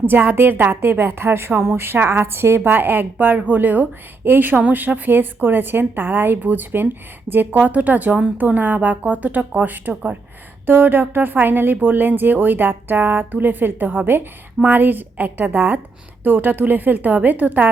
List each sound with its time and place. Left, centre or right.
0.0 s a woman's voice: right